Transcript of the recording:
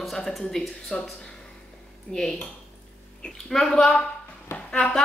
Så här för tidigt, så att yay. Men jag ska bara äta.